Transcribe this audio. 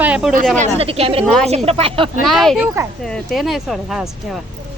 पाया पडू द्या मला. नाही नाही, ते नाही सोड. हा, ठेवा.